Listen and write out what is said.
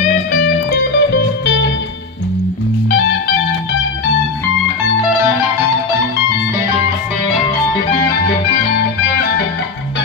(no speech)